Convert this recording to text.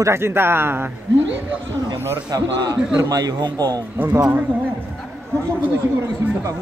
Udah cinta. Yang menurut sama Dermayu Hongkong. Hongkong.